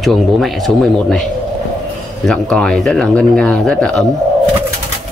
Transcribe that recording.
Chuồng bố mẹ số 11 này, giọng còi rất là ngân nga, rất là ấm.